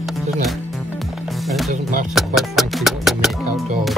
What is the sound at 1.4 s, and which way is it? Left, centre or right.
Music, centre.